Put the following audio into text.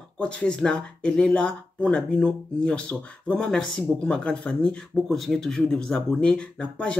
Coach Fesna, elle est là pour na bino nyonso. Vraiment, merci beaucoup, ma grande famille. Vous continuez toujours de vous abonner na page.